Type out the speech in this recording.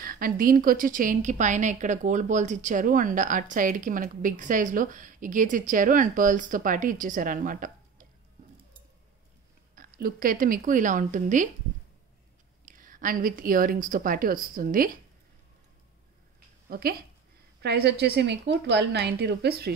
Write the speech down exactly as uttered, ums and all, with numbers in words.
And దీనికి వచ్చి చైన్కి పైన ఇక్కడ గోల్డ్ బాల్స్ ఇచ్చారు. అండ్ అటు సైడ్కి మనకు బిగ్ సైజ్లో ఈ గేట్స్ ఇచ్చారు. అండ్ పర్ల్స్తో పాటు ఇచ్చేసారు అనమాట. లుక్ అయితే మీకు ఇలా ఉంటుంది. And with year రింగ్స్తో పాటు వస్తుంది. ఓకే, ప్రైస్ వచ్చేసి మీకు twelve ninety rupees free.